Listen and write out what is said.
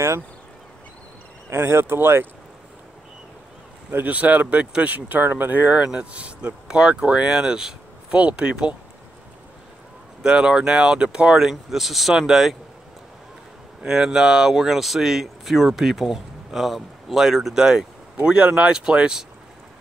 In and hit the lake. They just had a big fishing tournament here, and it's the park we're in is full of people that are now departing. This is Sunday, and we're going to see fewer people later today. But we got a nice place.